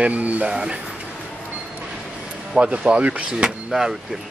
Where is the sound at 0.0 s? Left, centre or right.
Right.